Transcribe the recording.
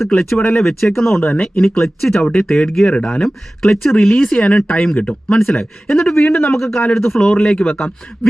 Clutch പെഡലിൽ വെച്ചേക്കുന്നതുകൊണ്ട് തന്നെ ഇനി clutch ചവിട്ടി തേർഡ് ഗിയർ ഇടാനും ക്ലച്ച് റിലീസ് ചെയ്യാനും ടൈം കിട്ടും. മനസ്സിലായി? എന്നിട്ട് വീണ്ടും നമുക്ക് കാലെടുത്ത് ഫ്ലോറിലേക്ക് വെക്കാം.